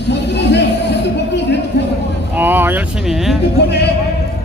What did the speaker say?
열심히.